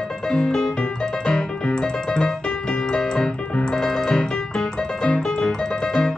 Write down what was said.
(no speech)